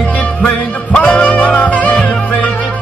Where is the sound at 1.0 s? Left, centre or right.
Left.